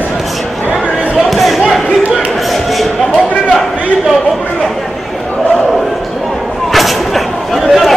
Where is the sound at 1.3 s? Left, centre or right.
Centre.